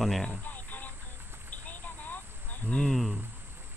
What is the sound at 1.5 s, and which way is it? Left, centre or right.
Vehicle, left.